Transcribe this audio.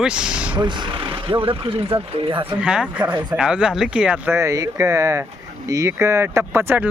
खुश. खुश, एवढं खुश होऊन चालतंय असं हा? करायचं. अहो, झालं की आता एक एक टप्पा चढला.